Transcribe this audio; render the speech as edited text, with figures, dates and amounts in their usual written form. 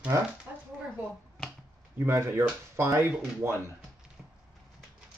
Huh? That's horrible. You imagine you're up 5-1.